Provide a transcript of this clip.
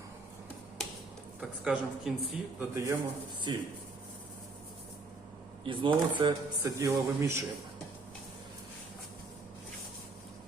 Так скажемо, в кінці додаємо сіль. І знову це все діло вимішуємо.